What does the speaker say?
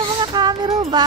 Mga kamero ba?